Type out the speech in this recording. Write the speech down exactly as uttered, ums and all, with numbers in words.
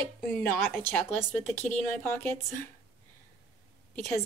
Not a checklist with the kitty in my pockets because